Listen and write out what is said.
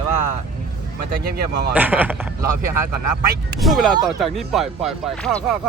ว่ามันจะเงียบๆมาก่อน รอพี่ฮาร์ดก่อนนะไป ช่วงเวลาต่อจากนี้ไปไปไปข้าข้าข้า